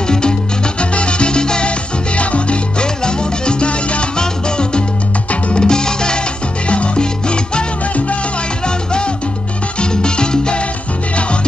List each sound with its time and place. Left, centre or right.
0.1 s salsa music: left
0.7 s salsa music: left
2.1 s salsa music: left
8.6 s music: left
9.8 s salsa music: left